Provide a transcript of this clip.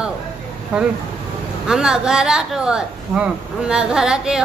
अरे। हमार घरात। हाँ। हमार घराते।